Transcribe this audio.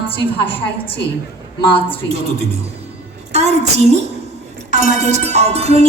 মাতৃভাষাই চেয়ে মাতৃ যতদিনই। আর যিনি আমাদের অগ্রণী।